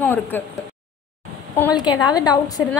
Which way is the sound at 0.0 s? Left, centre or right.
Centre.